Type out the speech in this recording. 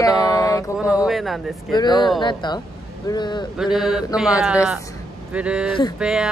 この上なんですけど、ブルー何やった？ブルーノマーズです。ブルーペア。